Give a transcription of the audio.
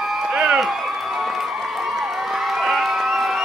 2.